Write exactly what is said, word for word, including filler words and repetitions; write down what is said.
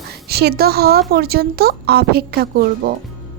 সেদ্ধ হওয়া পর্যন্ত অপেক্ষা করব।